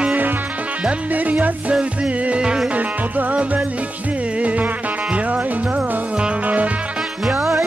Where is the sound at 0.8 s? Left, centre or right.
Right.